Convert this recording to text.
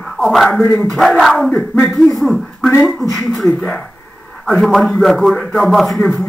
Aber mit dem Keller und mit diesem blinden Schiedsrichter. Also mein lieber Gott, da machst du den Fuß.